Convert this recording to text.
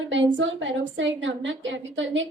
બેન્ઝોલ peroxide નામના કેમિકલને.